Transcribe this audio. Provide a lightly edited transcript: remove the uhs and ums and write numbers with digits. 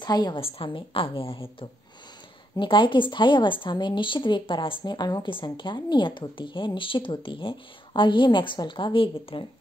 स्थायी अवस्था में आ गया है। तो निकाय की स्थायी अवस्था में निश्चित वेग परास में अणुओं की संख्या नियत होती है, निश्चित होती है, और यह मैक्सवेल का वेग वितरण।